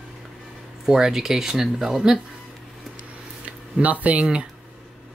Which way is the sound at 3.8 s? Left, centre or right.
Right.